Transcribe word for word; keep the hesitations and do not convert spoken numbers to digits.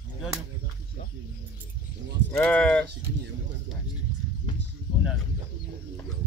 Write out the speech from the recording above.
Ẹ.